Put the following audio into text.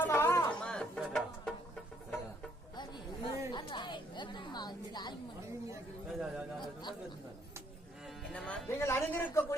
என்னம்மா? நீங்கள் அணிந்திருக்கக்கூடிய.